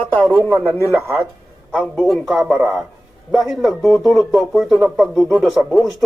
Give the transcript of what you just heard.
Katarungan na nilahat ang buong Kamara dahil nagdudulot daw po ito ng pagdududa sa buong.